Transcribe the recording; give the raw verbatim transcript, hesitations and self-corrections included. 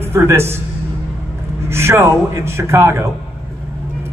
Through this show in Chicago.